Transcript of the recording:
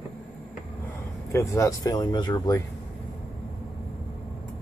Okay, so that's failing miserably.